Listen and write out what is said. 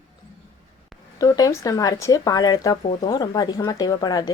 2 times நம்ம அரைச்சி பால் எடுத்தால் போதும், ரொம்ப அதிகமாக தேவைப்படாது.